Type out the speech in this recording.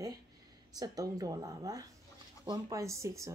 13ဒေါ်လာပါ။1.6ဆို။